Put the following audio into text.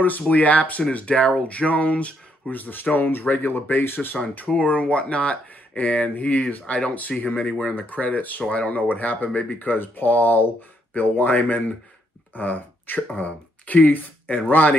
Noticeably absent is Darryl Jones, who's the Stones' regular bassist on tour and whatnot. And I don't see him anywhere in the credits, so I don't know what happened. Maybe because Paul, Bill Wyman, Keith, and Ronnie.